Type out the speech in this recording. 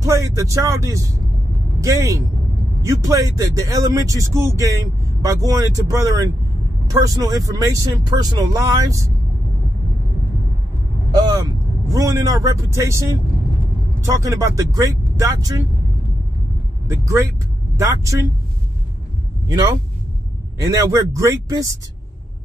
Played the childish game. You played the elementary school game by going into brethren personal information, personal lives, ruining our reputation, talking about the grape doctrine, you know, and that we're grapist.